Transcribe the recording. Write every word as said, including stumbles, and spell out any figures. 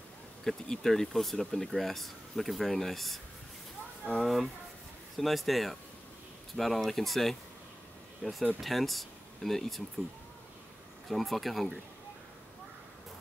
Got the E thirty posted up in the grass, looking very nice. Um, it's a nice day out. It's about all I can say. Gotta set up tents and then eat some food, 'cause I'm fucking hungry.